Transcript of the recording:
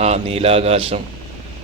ആ നീലാകാശം.